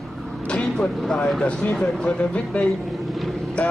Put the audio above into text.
Trieb und nein, das Triebwerk von dem Whitney.